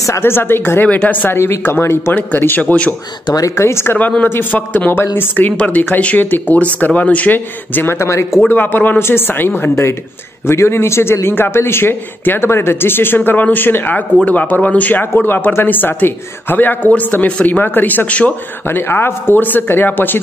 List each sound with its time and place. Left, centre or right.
0.2 s a man's voice: left
0.8 s speech: left
1.1 s speech: left
1.7 s speech: left
2.1 s speech: left
2.6 s speech: left
3.4 s speech: left
4.2 s speech: left
8.0 s speech: left
8.5 s a man's voice: left
10.4 s a man's voice: left
18.7 s a man's voice: left